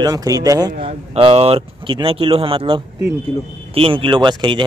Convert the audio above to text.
में खरीदा है। और कितना किलो है मतलब? 3 किलो। 3 किलो बस खरीदा है।